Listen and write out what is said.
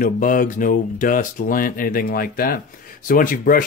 No bugs, no dust, lint, anything like that. So once you've brushed